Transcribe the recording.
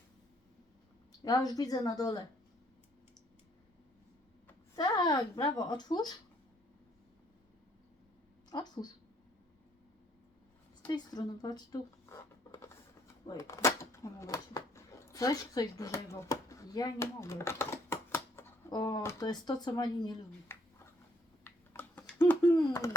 Ja już widzę na dole. Tak, brawo. Otwórz. Otwórz. Z tej strony, patrz tu. Oj, pomogę ci. Coś dużego. Ja nie mogę. O, to jest to, co Mani nie lubi.